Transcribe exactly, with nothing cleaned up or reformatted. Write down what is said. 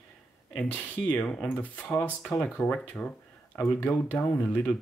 And here on the fast color corrector, I will go down a little.